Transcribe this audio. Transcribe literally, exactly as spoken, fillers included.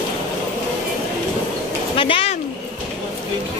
Madam!